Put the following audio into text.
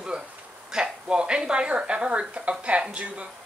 Pat, well, anybody ever heard of Pat and Juba?